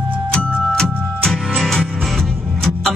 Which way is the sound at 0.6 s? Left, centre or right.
Centre.